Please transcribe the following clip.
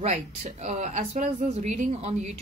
Right. As far as this reading on YouTube.